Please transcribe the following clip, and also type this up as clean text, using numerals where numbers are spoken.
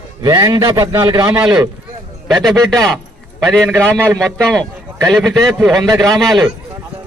వేంగ 14 గ్రామాలు, పెద్దబిడ్డ 15 గ్రామాలు, మొత్తం కలిపితే 100 గ్రామాలు.